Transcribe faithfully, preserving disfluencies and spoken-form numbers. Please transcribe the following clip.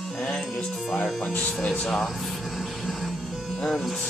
And just fire punch his face off. And